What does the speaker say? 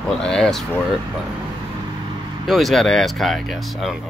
What I asked for it, but you always got to ask high, I guess. I don't know.